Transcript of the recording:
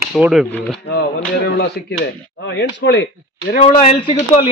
ಒಂದ್ ಎರೆಹುಳ ಸಿಕ್ಕಿದೆ. ಎಣ್ಸ್ಕೊಳ್ಳಿ, ಎರೆಹುಳ ಎಲ್ಲಿ ಸಿಗುತ್ತೋ ಅಲ್ಲಿ.